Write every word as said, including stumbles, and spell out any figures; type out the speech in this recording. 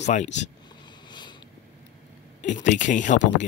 Fights. If they can't help them get.